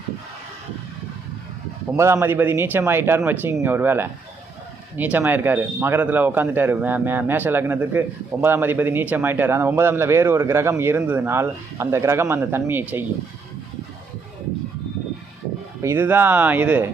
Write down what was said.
9ஆம் அதிபதி நீச்சமாயிட்டார்னு வச்சுங்க, ஒரு வேளை நீச்சமாயிருக்காரு, மகரத்தில் உட்காந்துட்டார், மேஷ லக்னத்துக்கு 9ஆம் அதிபதி நீச்சமாயிட்டார். அந்த 9ஆம்ல வேறு ஒரு கிரகம் இருந்ததுனால் அந்த கிரகம் அந்த தன்மையை செய்யும். இப்போ இதுதான் இது.